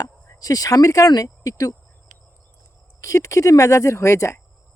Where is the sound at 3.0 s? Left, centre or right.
Left.